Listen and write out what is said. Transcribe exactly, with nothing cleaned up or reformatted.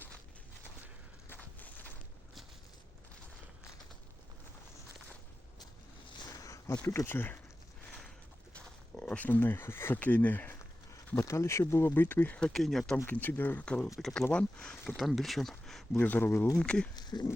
А тут оце основне хокейне баталище було, битви хокейні, а там в кінці, де котлован, то там більше були здорові лунки.